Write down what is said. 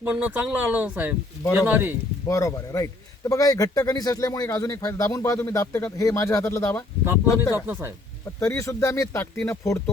म्हणणं चांगलं आलं साहेब. बरोबर. येणारी. बरोबर आहे, राईट. तर बघा, हे घट्ट कणीस असल्यामुळे अजून एक फायदा. दाबून पहा तुम्ही, दाबते का? हे माझ्या हातातलं दाबा. दाबतं का? दाबलं नाही जात ना साहेब. पण तरी सुद्धा मी ताकदीनं फोडतो.